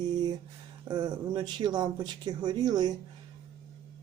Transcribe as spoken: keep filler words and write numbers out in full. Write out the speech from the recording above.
І е, вночі лампочки горіли.